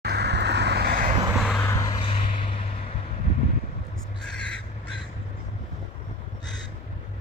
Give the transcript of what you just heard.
(no speech)